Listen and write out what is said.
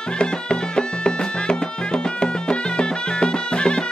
(no speech)